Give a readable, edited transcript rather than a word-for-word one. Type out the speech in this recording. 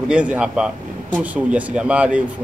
Mkurugenzi hapa kuhusu ujasiriamali.